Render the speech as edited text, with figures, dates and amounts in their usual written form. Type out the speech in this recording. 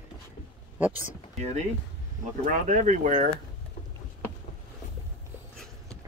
Whoops. Kitty, look around everywhere.